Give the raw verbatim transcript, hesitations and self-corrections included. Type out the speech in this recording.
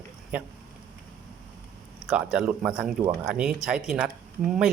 เนี่ย ก็อาจจะหลุดมาทั้งยวง อันนี้ใช้ที่นัดไม่